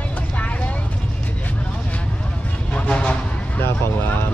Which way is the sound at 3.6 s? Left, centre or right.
Left.